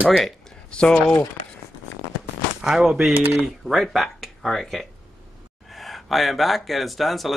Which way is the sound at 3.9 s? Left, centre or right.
Centre.